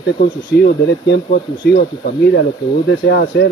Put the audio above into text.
Con sus hijos, dele tiempo a tus hijos, a tu familia, a lo que vos deseas hacer.